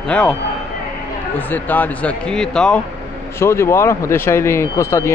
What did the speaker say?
Né, ó. Os detalhes aqui e tal. Show de bola. Vou deixar ele encostadinho.